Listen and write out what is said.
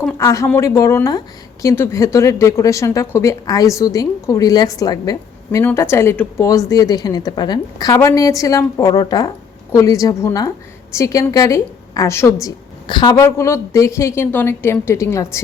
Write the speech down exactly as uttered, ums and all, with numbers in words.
আহামরি বড় না, কিন্তু ভেতরের ডেকোরেশনটা খুবই আইসুদিং, খুব রিল্যাক্স লাগবে। মেনুটা চাইলে একটু পজ দিয়ে দেখে নিতে পারেন। খাবার নিয়েছিলাম পরোটা, কলিজা ভুনা, চিকেন কারি আর সবজি। খাবারগুলো দেখেই কিন্তু অনেক টেম্পটেটিং লাগছে।